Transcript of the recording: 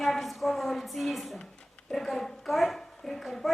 Військового ліцеїста. Прикарпаття.